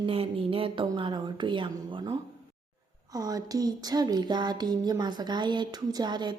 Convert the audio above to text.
နဲ့အနေနဲ့သုံးလာတော့တွေ့ရမှာပေါ့နော်။အော်ဒီချက်တွေကဒီမြန်မာစကားရဲ့ထူးခြားတဲ့